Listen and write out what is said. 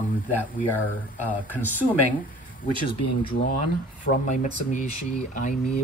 That we are consuming, which is being drawn from my Mitsubishi i-MiEV.